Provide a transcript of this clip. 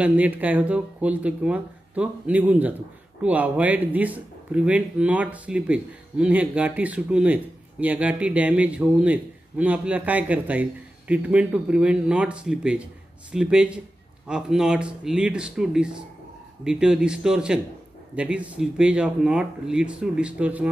Net काय होतो? खोलतो किंवा तो निघून जातो. To avoid this, prevent knot slippage. म्हणून ह्या गाठी सुटू नयेत, या गाठी डॅमेज होऊ नयेत, म्हणून आपल्याला काय करता येईल? Treatment to prevent knot slippage. Slippage of knots leads to distortion, that is, slippage of knot leads to distortion.